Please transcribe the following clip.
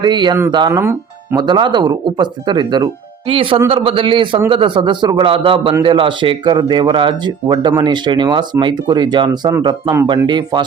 N ದಾನಂ ಮೊದಲಾದವರು ಉಪಸ್ಥಿತರಿದ್ದರು. ಈ ಸಂದರ್ಭದಲ್ಲಿ ಸಂಘದ ಸದಸ್ಯರುಗಳಾದ ಬಂದೇಲಾ ಶೇಖರ್, ದೇವರಾಜ್, ವಡ್ಡಮನಿ ಶ್ರೀನಿವಾಸ್, ಮೈತ್ಕುರಿ ಜಾನ್ಸನ್, ರತ್ನಂ ಬಂಡಿ,